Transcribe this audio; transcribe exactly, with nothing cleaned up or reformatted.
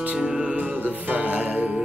To the fire.